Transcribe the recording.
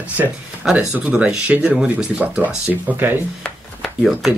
Sì. Adesso tu dovrai scegliere uno di questi quattro assi. Ok. Io te li